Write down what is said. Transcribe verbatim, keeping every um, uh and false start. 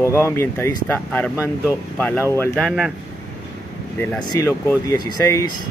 Abogado ambientalista Armando Palau Aldana, de la Siloco dieciséis.